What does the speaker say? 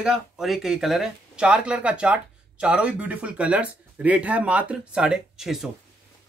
और एक ये कलर है, 4 कलर का चार्ट, चारों ही beautiful colours. Rate है मात्र 650।